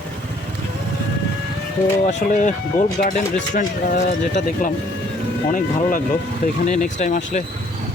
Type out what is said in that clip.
তো আসলে golf garden restaurant যেটা দেখলাম অনেক ভালো লাগলো। তো এখানে নেক্সট টাইম আসলে।